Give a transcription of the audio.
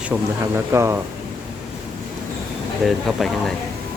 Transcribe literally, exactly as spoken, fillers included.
ชมนะครับ แล้วก็ เดินเข้าไปข้างใน